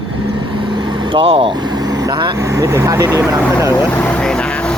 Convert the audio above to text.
ก็ นะฮะมีสินค้าดีๆมานำเสนอนี่นะฮะ